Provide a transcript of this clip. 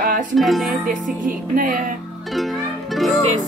आज मैंने देसी घी बनाया है।